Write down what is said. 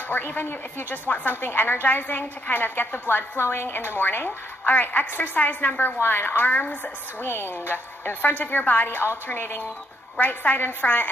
Or even if you just want something energizing to kind of get the blood flowing in the morning. All right, exercise number one, arms swing in front of your body, alternating right side in front.